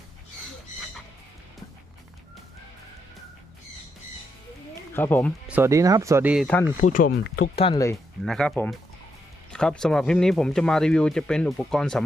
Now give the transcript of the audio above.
ครับผมสวัสดีนะครับสวัสดีท่านผู้ชมทุกท่านเลยนะครับผม ครับสำหรับคลิปนี้ผมจะมารีวิวจะเป็นอุปกรณ์สำ